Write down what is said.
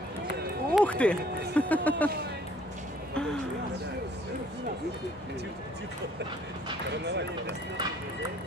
Ух ты!